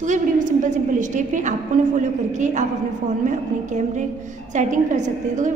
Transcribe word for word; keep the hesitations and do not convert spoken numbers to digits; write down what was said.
तो ये वीडियो में simple simple step है, आपको उन्हें फॉलो करके आप अपने फ़ोन में अपने कैमरे सेटिंग कर सकते हैं। तो।